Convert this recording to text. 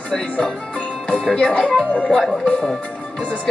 Say something. Okay, Yeah. Fine. Okay, What? Fine. Is this good?